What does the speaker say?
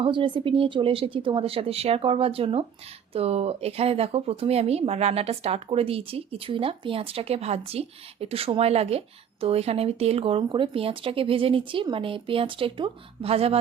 সহজ রেসিপি নিয়ে চলে এসেছি তোমাদের সাথে শেয়ার করবার জন্য। তো এখানে দেখো, প্রথমে আমি রান্নাটা স্টার্ট করে দিয়েছি। কিছুই না, পেঁয়াজটাকে ভাজছি, একটু সময় লাগে। তো এখানে আমি তেল গরম করে পেঁয়াজটাকে ভেজে নিচ্ছি, মানে পেঁয়াজটা একটু ভাজা।